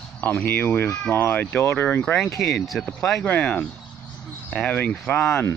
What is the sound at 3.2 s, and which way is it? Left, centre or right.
Speech, centre.